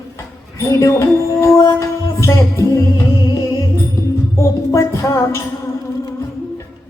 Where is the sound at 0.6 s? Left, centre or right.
Left.